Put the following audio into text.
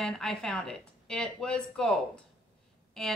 I found it. It was gold. And